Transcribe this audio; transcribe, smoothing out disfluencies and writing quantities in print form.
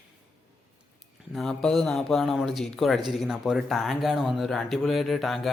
40 40 നമ്മൾ cheat code അടിച്ചിരിക്കുന്നത്. അപ്പോൾ ഒരു ടാങ്കാണ് വന്നത്, ഒരു അടിപൊളിയായിട്ട് ടാങ്കാണ്.